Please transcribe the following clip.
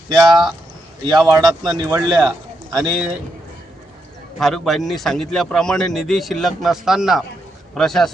त्या या वार्डातनं निवडल्या आणि फारुखभाईंनी सांगितल्याप्रमाणे निधी शिल्लक नसताना प्रशासन.